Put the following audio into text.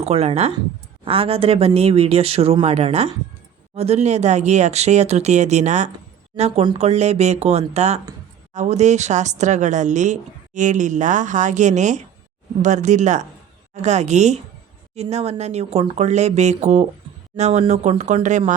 ತಿಳ್ಕೊಳ್ಳೋಣ. ಹಾಗಾದರೆ ಬನ್ನಿ, ವಿಡಿಯೋ ಶುರು ಮಾಡೋಣ. ಮೊದಲನೇದಾಗಿ, ಅಕ್ಷಯ ತೃತೀಯ ದಿನ ಚಿನ್ನ ಕೊಂಡ್ಕೊಳ್ಳೇಬೇಕು ಅಂತ ಯಾವುದೇ ಶಾಸ್ತ್ರಗಳಲ್ಲಿ ಹೇಳಿಲ್ಲ, ಹಾಗೆಯೇ ಬರೆದಿಲ್ಲ. ಹಾಗಾಗಿ ಚಿನ್ನವನ್ನು ನೀವು ಕೊಂಡ್ಕೊಳ್ಳೇಬೇಕು, ಚಿನ್ನವನ್ನು ಕೊಂಡ್ಕೊಂಡ್ರೆ.